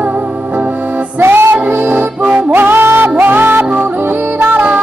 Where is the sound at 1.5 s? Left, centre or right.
Right.